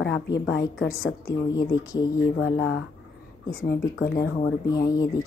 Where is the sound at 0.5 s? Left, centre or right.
Left.